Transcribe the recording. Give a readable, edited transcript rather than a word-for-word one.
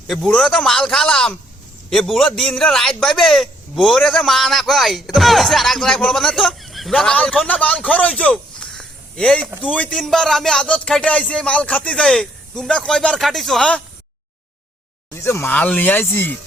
এ বুড়োরা তো মাল খালাম, এ বুড়ো দিন রে রাত ভাইবে বউরে যে মা না কয়, এ তো পুলিশে আর এক জায়গায় পড়বা না তো। তোমরা মাল খর না বাল খর হইছো। এই দুই তিনবার আমি আদত খাইতে আইছি এই মাল খাতে যাই, তোমরা কয়বার খাটিছো? হ্যাঁ, তুই যে মাল নিয়ে আইছি।